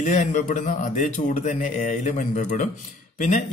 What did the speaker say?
അനുഭവപ്പെടുന്ന അതേ ചൂട് തന്നെ എയിലും അനുഭവപ്പെടും. പിന്നെ.